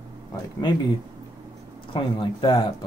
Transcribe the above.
Like maybe clean like that,